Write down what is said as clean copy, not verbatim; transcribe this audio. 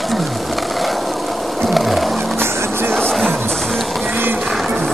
I just should be.